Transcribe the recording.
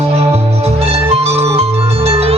(no speech)